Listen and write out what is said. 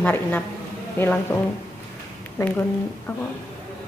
Marinap. Ini langsung nenggon apa?